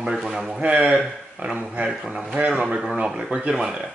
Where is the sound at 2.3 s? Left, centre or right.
Right.